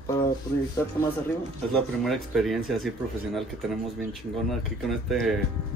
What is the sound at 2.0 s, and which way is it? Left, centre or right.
Speech, centre.